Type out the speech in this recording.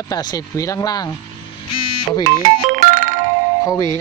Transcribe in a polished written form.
180หวีล่างๆ พอหวี